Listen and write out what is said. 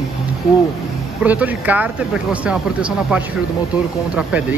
O protetor de cárter, para que você tenha uma proteção na parte inferior do motor contra pedrinha.